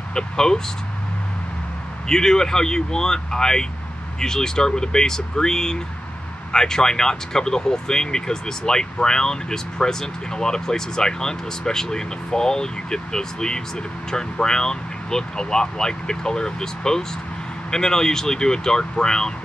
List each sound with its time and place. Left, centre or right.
0.1 s speech: centre
2.0 s speech: centre